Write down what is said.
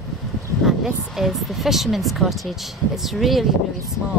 And this is the fisherman's cottage. It's really, really small.